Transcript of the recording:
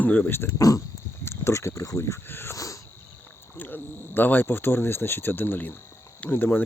Вибачте, трошки прихворів. Давай повторний, значить, адреналін. Він до мене.